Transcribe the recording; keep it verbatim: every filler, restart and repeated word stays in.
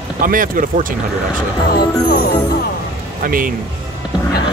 I may have to go to fourteen hundred actually. Oh, oh, oh. I mean, Yeah.